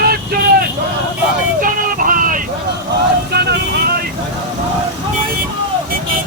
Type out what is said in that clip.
জোরে জয়নাল ভাই, জয়নাল ভাই।